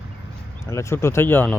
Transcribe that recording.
એટલે છૂટું થઈ જવાનું.